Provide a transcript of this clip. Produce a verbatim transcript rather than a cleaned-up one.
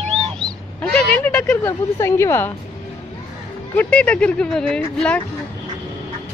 அங்க ரெண்டு டக்கு இருக்கு பாரு, புதுசா. இங்கே வா. குட்டி டக்கு இருக்கு பாரு, பிளாக்.